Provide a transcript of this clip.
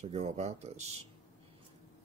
to go about this.